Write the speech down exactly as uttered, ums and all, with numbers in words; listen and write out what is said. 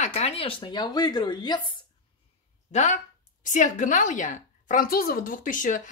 Конечно, я выиграю, yes! Да? Всех гнал я. Французов в две тысячи.